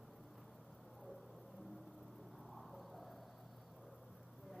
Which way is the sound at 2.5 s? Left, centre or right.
Centre.